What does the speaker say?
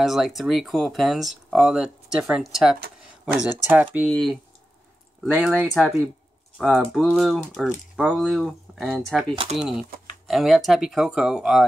Has like three cool pins, all the different what is it, Tapu Lele, Tapu Bulu, or Bolu, and Tapu Fini. And we have Tapu Koko.